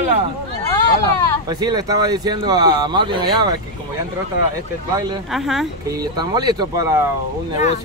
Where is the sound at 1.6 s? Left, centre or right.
Centre.